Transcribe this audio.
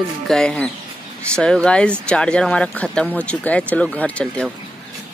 गए हैं। So guys charger हमारा ख़त्म हो चुका है, चलो घर चलते हैं अब।